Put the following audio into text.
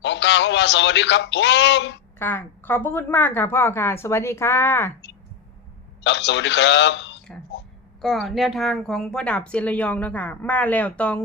ขอกล่าวคำว่าสวัสดีครับผม ค่ะ ขอบพระคุณมากค่ะพ่อค่ะ สวัสดีค่ะ ครับ สวัสดีครับ ค่ะ ก็แนวทางของพ่อดาบเซียนระยองเนาะค่ะ มาแล้วต่อ